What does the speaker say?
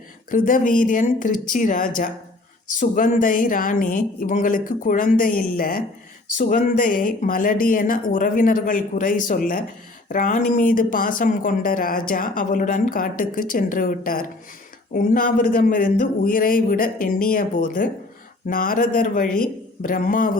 கிருதவீரியன் திருச்சி ராஜா. சுகந்தை ராணி. இவங்களுக்கு குழந்தை இல்லை. சுகந்தையை மலடி என உறவினர்கள் குறை சொல்ல ராணி மீது பாசம் கொண்ட ராஜா அவளுடன் காட்டுக்கு சென்று விட்டார். உண்ணாவிரதமிருந்து உயிரை விட எண்ணிய போது நாரதர் வழி பிரம்மாவுக்கு.